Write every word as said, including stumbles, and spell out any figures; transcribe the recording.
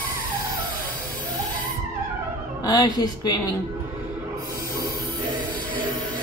Oh, she's screaming.